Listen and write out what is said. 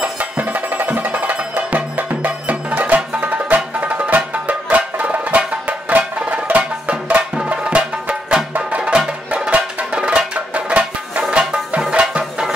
(no speech)